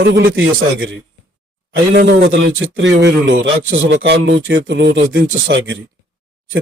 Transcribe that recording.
పరుగులు తీయసాగిరి. అయినను వదలని క్షత్రియ వీరులు రాక్షసుల కాళ్ళు చేతులు రదించసాగిరి.